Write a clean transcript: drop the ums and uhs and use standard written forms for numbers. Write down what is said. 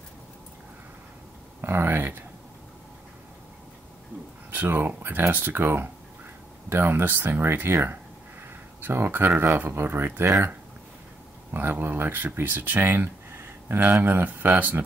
Alright, so it has to go down this thing right here. So I'll cut it off about right there. We'll have a little extra piece of chain, and now I'm going to fasten a